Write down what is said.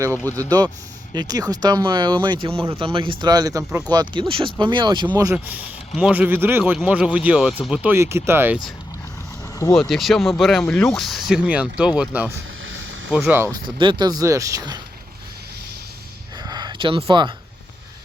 Треба буде до якихось там елементів, може, там магістралі, там прокладки, ну, щось по мелочи може відригувати, може виділитися, бо то є китаєць. Вот, якщо ми беремо люкс сегмент, то вот нас, пожалуйста, ДТЗшечка. Чанфа.